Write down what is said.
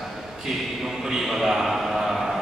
Che non priva la